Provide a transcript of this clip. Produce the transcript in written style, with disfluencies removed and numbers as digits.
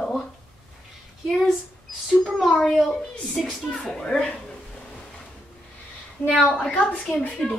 Here's Super Mario 64. Now, I got this game a few days